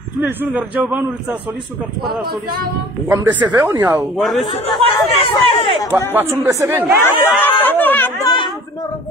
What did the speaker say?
Tous les jours ngaridjao pvanu ritsaha solution, karitsupara solution. Ngwamreceveoni hao? Kwatsu mreceveni?